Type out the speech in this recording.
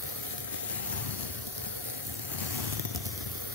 (no speech)